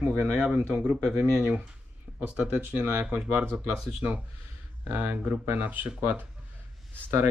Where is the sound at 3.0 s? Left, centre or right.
Right.